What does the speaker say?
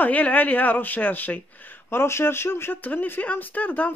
هي العالية recherchée recherchée ومشات تغني في أمستردام.